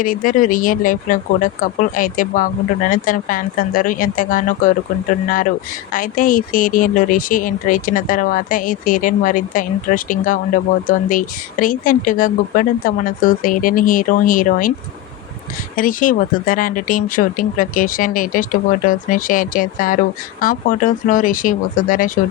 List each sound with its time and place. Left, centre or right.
0.0 s a woman's voice: left
5.9 s a woman's voice: left
15.7 s a woman's voice: left